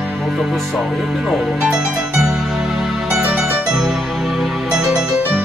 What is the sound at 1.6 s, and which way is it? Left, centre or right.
Music, centre.